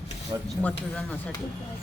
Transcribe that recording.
मतदानासाठी.